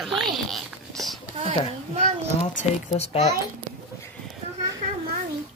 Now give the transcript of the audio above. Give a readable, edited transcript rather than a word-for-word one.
My hands. Okay, I'll take this back. Mommy.